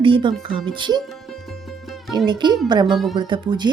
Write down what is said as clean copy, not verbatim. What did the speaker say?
தீபம் காமிச்சு இன்னைக்கு பிரம்ம முகூர்த்த பூஜையை.